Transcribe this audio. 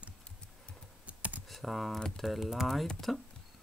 Satellite.